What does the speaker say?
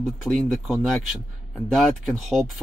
Clean the connection, and that can hopefully